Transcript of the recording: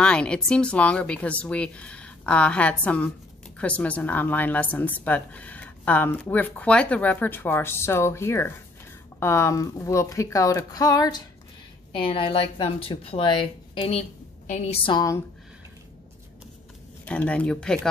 It seems longer because we had some Christmas and online lessons, but we have quite the repertoire. So here, we'll pick out a card, and I like them to play any song, and then you pick